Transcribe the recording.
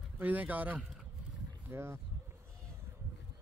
What do you think, Otto? Yeah.